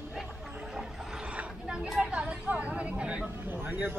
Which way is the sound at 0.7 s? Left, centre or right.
Centre.